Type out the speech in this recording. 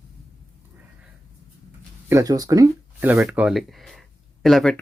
ఇలా చూసుకుని ఇలా పెట్టుకోవాలి. ఇలా.